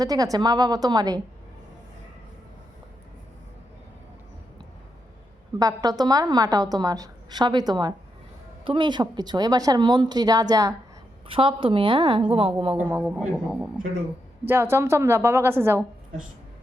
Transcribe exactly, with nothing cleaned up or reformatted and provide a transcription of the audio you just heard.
ঠিক আছে, মা বাবা তোমারই, বাপটাও তোমার, মাটাও তোমার, সবই তোমার, তুমিই সব কিছু, এ বাসার মন্ত্রী, রাজা সব তুমি। হ্যাঁ, ঘুমাও ঘুমাও ঘুমাও ঘুমাও ঘুমাও ঘুমাও, যাও চমচম যাও, বাবার কাছে যাও।